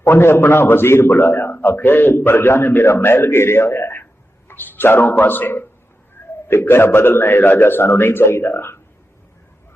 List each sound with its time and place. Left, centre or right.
0.0 s a man's voice: left